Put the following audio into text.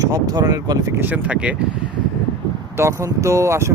সব ধরনের কোয়ালিফিকেশন থাকে, তখন তো আসলে।